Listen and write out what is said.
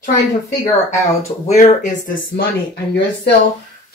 Trying to figure out where is this money, and you're still